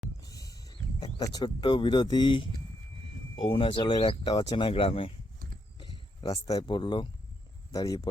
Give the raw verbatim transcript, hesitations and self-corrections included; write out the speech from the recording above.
একটা ছোট্ট বিরতি অরুণাচলের একটা অচেনা গ্রামে। রাস্তায় পড়লো, দাঁড়িয়ে।